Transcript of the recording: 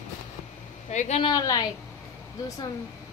We're gonna like do some.